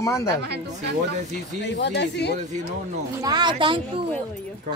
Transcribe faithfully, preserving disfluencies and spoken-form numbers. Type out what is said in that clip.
Mandas. Si vos decís sí, sí, si vos decís no, no. Mira, está en tu...